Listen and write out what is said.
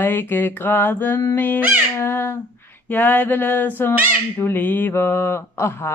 Ikke græde mere. Jeg vil lade som om du lever og har.